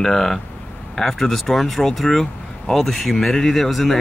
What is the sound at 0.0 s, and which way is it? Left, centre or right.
Speech, centre.